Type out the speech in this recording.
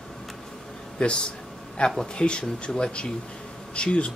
This application to let you choose.